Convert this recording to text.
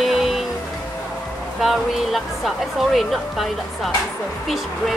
Curry laksa. Eh, sorry, not curry laksa. It's a fish gravy.